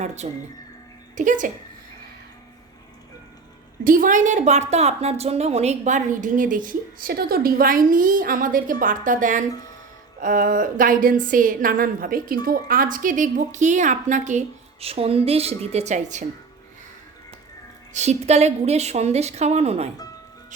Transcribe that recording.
জন্যে, ঠিক আছে? ডিভাইনের বার্তা আপনার জন্য অনেকবার রিডিংয়ে দেখি, সেটা তো ডিভাইনই আমাদেরকে বার্তা দেন গাইডেন্সে নানানভাবে, কিন্তু আজকে দেখব কে আপনাকে সন্দেশ দিতে চাইছেন। শীতকালে গুড়ের সন্দেশ খাওয়ানো নয়।